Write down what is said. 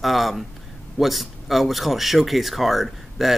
what's called a showcase card that